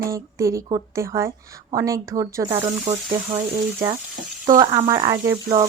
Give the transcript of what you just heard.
অনেক দেরি করতে হয়, অনেক ধৈর্য ধারণ করতে হয়, এই যা। তো আমার আগের ব্লগ।